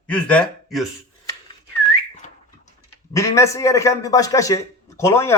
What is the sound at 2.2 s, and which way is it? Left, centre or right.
Bird, left.